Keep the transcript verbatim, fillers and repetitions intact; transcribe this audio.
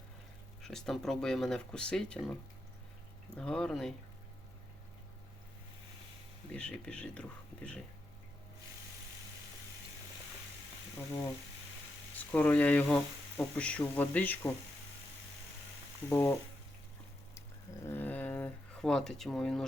Щось там пробує мене вкусити, воно. Гарний. Біжи, біжи, друг, біжи. Во. Скоро я його опущу в водичку, бо е, хватить йому, він.